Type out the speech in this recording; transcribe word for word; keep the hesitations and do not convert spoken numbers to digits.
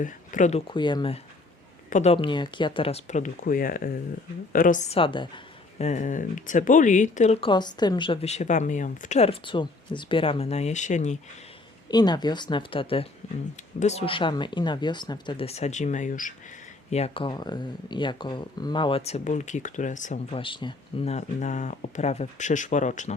Produkujemy, podobnie jak ja teraz produkuję rozsadę cebuli, tylko z tym, że wysiewamy ją w czerwcu, zbieramy na jesieni i na wiosnę wtedy wysuszamy i na wiosnę wtedy sadzimy już jako, jako małe cebulki, które są właśnie na, na oprawę przyszłoroczną.